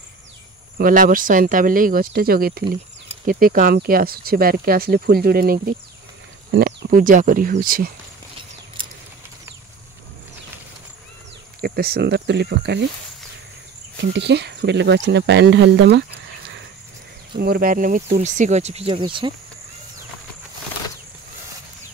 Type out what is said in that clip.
ଗଲା ବର୍ଷ ଏନ୍ତା ବେଲେ ଏଇ ଗଛଟା ଜଗେଇଥିଲି। କେତେ କାମକେ ଆସୁଛେ, ବାରିକେ ଆସିଲେ ଫୁଲ୍ ଯୁଡ଼େ ନେଇକରି ମାନେ ପୂଜା କରି ହଉଛେ। କେତେ ସୁନ୍ଦର ତୁଲି ପକାଲି। ଏଖେନ୍ ଟିକେ ବେଲ୍ ଗଛ୍ ନେ ପାଏନ୍ ଢାଲି ଦେମା। ମୋର୍ ବାରିନେ ମୁଇଁ ତୁଲସୀ ଗଛ ବି ଜଗେଇଛେଁ।